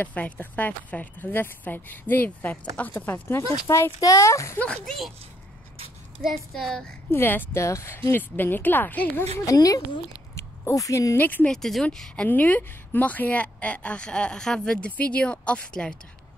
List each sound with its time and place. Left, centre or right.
0.0 s speech: left
3.6 s speech: left
4.6 s a woman's voice: centre
6.2 s speech: centre
7.1 s speech: left
8.1 s speech: left
9.5 s speech: left
11.1 s speech: left
11.4 s a woman's voice: centre
12.3 s a woman's voice: left